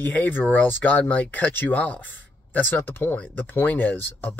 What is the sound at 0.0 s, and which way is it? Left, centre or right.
Speech, left.